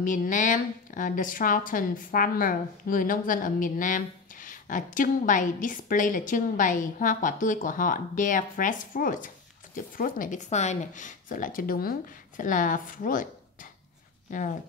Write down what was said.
Miền Nam, the Southern farmer, người nông dân ở miền Nam. Trưng bày, display là trưng bày hoa quả tươi của họ, their fresh fruit. Chữ fruit này viết sai này, sửa lại cho đúng sẽ là fruit.